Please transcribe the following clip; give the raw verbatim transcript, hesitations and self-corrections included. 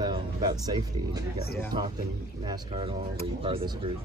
About safety, you guys Yeah. talked in NASCAR at all? Were you part of this group?